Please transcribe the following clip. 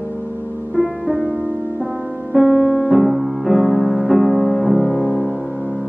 (no speech)